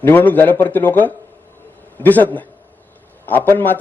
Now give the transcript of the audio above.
निवडणूक झाल्यापर ते लोक दिसत नाही. आपण मात्र.